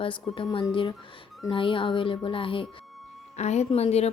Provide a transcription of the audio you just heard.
कुठं मंदिर नाही अवेलेबल आहे. आहेत मंदिरं.